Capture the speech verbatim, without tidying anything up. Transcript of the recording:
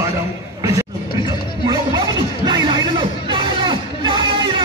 Adamu. Kura uba mutu, la ilaha illallah, la ilaha.